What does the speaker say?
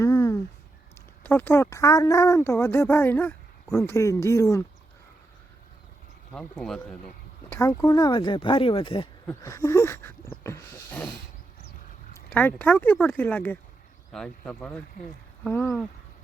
થોડો થોડો ઠાર ના આવે ને તો વધે ભાઈ ના ગુંથરી ને જીરું ને. ઠાવકું વધે તો. ઠાવકું ના વધે, ભારી વધે. ટાઈટ ઠાવકી પડતી લાગે. ટાઈટ તો પડે જ ને. હા.